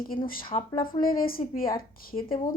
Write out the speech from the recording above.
কিন্তু শাপলা ফুলের রেসিপি আর খেতে।